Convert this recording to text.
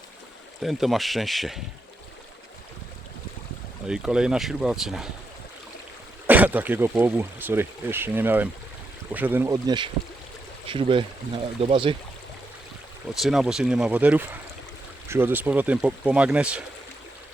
Ten to ma szczęście. No i kolejna śruba od syna. Takiego połowu, sorry, jeszcze nie miałem. Poszedłem odnieść śrubę do bazy od syna, bo syn nie ma woderów. Przychodzę z powrotem po magnes.